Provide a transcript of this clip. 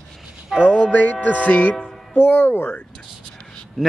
Elevate the seat forward.